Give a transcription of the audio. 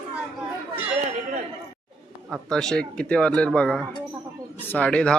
आत्ताशे किती वाजलेत बघा, 10:30.